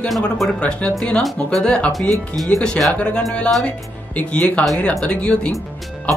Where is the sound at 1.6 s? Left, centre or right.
Centre.